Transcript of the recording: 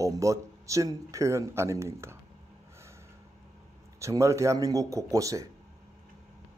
멋진 표현 아닙니까? 정말 대한민국 곳곳에.